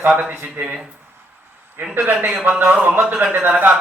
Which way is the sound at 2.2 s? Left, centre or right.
Right.